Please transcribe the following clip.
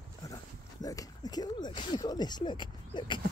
Hold on. Look, look, look, look at all this. Look, look.